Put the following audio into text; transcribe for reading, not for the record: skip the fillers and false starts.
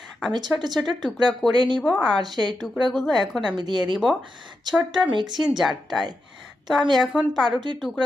আমি ছোট ছোট টুকরা করে নিব, আর সেই টুকরাগুলো এখন আমি দিয়ে দিব ছোট্ট মিক্সিং জারটায়। তো আমি এখন পাউরুটির টুকরা।